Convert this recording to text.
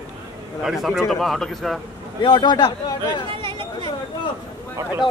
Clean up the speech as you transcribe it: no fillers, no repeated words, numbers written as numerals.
गाड़ी सामने उठा, ऑटो किसका? ये ऑटो हटा।